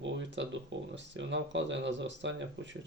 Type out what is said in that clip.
Любові та духовності. Вона вказує на зростання почуття.